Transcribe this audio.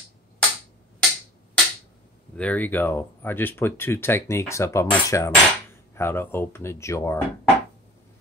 There you go. I just put two techniques up on my channel, how to open a jar.